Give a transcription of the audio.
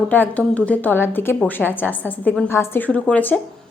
ওটা একদম দুধের তলার দিকে বসে আছে, আস্তে আস্তে দেখবেন ভাসতে শুরু করেছে।